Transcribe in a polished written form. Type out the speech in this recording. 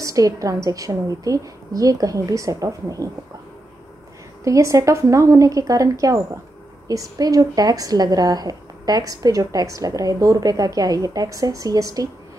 State transaction हुई थी, ये कहीं भी सेट ऑफ नहीं होगा। तो ये सेट ऑफ ना होने के कारण क्या होगा, इस पे जो टैक्स लग रहा है, टैक्स पे जो टैक्स लग रहा है, 2 रुपये का क्या है, ये टैक्स है CST।